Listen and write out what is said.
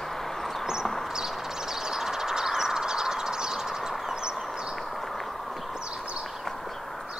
(no speech)